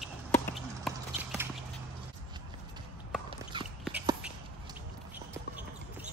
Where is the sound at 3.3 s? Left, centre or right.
Centre.